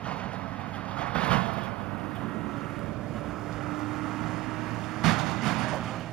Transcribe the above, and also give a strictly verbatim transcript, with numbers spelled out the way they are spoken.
(no speech)